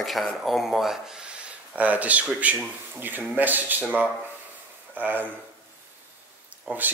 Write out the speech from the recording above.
Can on my description. You can message them up. Obviously.